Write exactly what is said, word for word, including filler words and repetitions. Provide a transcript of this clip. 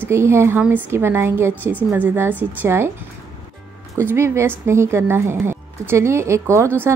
गई है। हम इसकी बनाएंगे अच्छी सी मज़ेदार सी चाय, कुछ भी वेस्ट नहीं करना है। तो चलिए एक और दूसरा।